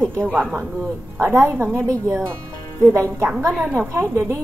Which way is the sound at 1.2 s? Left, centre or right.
Right.